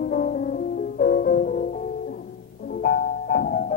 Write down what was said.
(no speech)